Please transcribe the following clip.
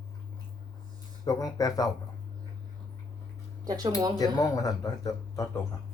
ตกตั้งแต่เช้า จักชั่วโมง 7 โมงมาสั่นตอนตกอะ